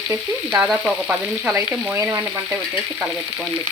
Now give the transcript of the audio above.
పెట్టేసి దాదాపు ఒక 10 నిమిషాలు అయితే మోయని మంట పెట్టేసి కలబెట్టుకోండి.